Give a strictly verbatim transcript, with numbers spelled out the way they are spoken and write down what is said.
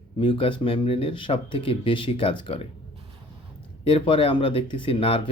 Mucus মেমব্রেনের সবথেকে বেশি কাজ করে। এরপরে আমরা দেখতেছি নার্ভের।